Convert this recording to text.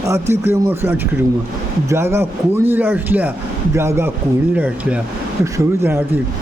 अतिक्रमण अतिक्रमण, जागा कोणी असल्या, जागा कोणी असल्या तर संविधानातील.